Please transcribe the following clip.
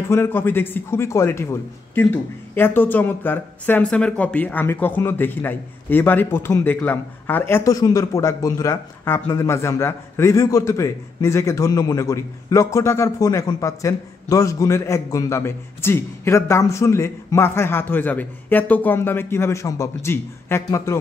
আইফোনের কপি দেখছি খুবই কোয়ালিটিফুল, কিন্তু এত চমৎকার স্যামসাংয়ের কপি আমি কখনো দেখি নাই, এবারই প্রথম দেখলাম। আর এত সুন্দর প্রোডাক্ট বন্ধুরা আপনাদের মাঝে আমরা রিভিউ করতে পেরে নিজেকে ধন্য মনে করি। লক্ষ টাকার ফোন এখন পাচ্ছেন 10 গুণের 1 গুণ দামে। জি, এটার দাম শুনলে মাথায় হাত হয়ে যাবে, এত কম দামে কিভাবে সম্ভব? জি, একমাত্র।